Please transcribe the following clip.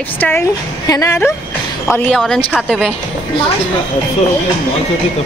Lifestyle है ना आरू? और ये ऑरेंज खाते हुए।